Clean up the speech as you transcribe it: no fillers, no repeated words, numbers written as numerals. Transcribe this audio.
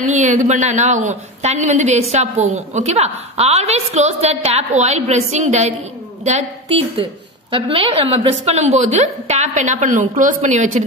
இது பண்ணா என்ன ஆகும்? தண்ணி வந்து வேஸ்டா போகும். ஓகேவா? Always close the tap while brushing the teeth. எப்பவுமே நம்ம பிரஷ் பண்ணும்போது டேப் என்ன பண்ணணும்? க்ளோஸ் பண்ணி வச்சிருந்தா.